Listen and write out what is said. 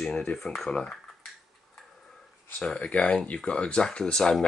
In a different colour. So again, you've got exactly the same